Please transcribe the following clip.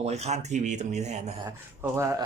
ไว้ข้างทีวีตรงนี้แทนนะฮะ เพราะว่า